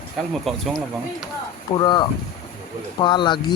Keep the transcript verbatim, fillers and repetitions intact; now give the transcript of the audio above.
Kan hmu tawh chuang lovang. Pura pa lagi.